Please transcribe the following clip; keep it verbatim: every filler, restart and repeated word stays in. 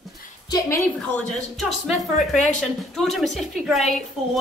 Jack Manning for colleges, Josh Smith for recreation, Georgia Mississippi Gray for